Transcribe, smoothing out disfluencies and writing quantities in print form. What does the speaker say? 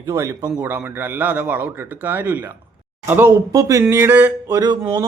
വലിപ്പം കൂടാൻ വേണ്ടി, അല്ലാതെ വളമിട്ടിട്ട് കാര്യമില്ല. അപ്പോൾ ഉപ്പ് പിന്നീട് ഒരു 3